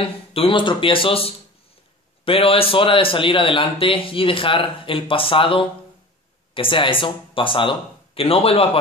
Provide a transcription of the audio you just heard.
Tuvimos tropiezos, pero es hora de salir adelante y dejar el pasado, que sea eso, pasado, que no vuelva a pasar.